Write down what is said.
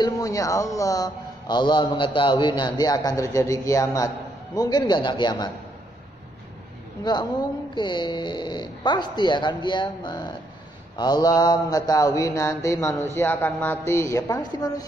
Ilmunya Allah. Allah mengetahui nanti akan terjadi kiamat. Mungkin nggak kiamat? Nggak mungkin. Pasti akan kiamat. Allah mengetahui nanti manusia akan mati. Ya pasti manusia.